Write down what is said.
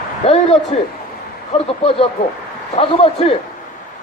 매일같이 하루도 빠지지 않고 자그마치.